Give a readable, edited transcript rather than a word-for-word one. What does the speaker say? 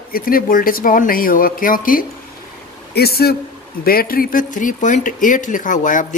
इतने वोल्टेज पे ऑन नहीं होगा, क्योंकि इस बैटरी पे 3.8 लिखा हुआ है। आप।